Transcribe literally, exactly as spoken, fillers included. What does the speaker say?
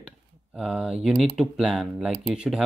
Uh, you need to plan, like you should have.